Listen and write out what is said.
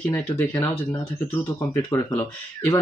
কিনা একটু দেখে নাও, যদি না থাকে দ্রুত কমপ্লিট করে ফেলো। এবার।